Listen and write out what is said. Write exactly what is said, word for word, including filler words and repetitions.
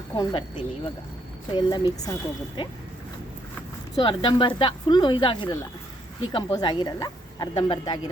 ಹಾಕ್ಕೊಂಡು ಬರ್ತೀನಿ ಇವಾಗ. ಸೊ ಎಲ್ಲ ಮಿಕ್ಸ್ ಆಗೋಗುತ್ತೆ. ಸೊ ಅರ್ಧಂಬರ್ಧ, ಫುಲ್ಲು ಇದಾಗಿರಲ್ಲ, ಡಿಕಂಪೋಸ್ ಆಗಿರಲ್ಲ, ಅರ್ಧಂಬರ್ಧ ಆಗಿರುತ್ತೆ.